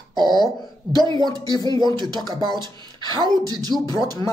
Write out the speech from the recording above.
Or don't even want to talk about how did you brought.